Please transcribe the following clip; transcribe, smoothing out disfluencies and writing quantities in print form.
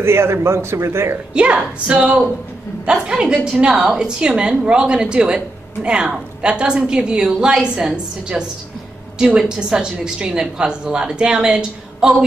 The other monks who were there. Yeah, so that's kind of good to know. It's human. We're all going to do it. Now, that doesn't give you license to just do it to such an extreme that it causes a lot of damage. Oh,